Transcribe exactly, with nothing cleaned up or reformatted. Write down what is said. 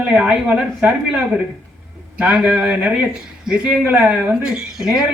நிலைய ஆய்வாளர் சர்மிளாவுக்கு இருக்கு. நாங்கள் நிறைய விஷயங்களை வந்து நேரில்.